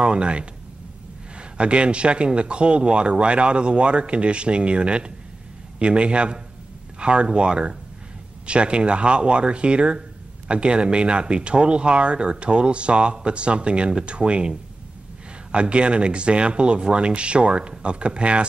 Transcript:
Night. Again, checking the cold water right out of the water conditioning unit, you may have hard water. Checking the hot water heater, again, it may not be total hard or total soft, but something in between. Again, an example of running short of capacity.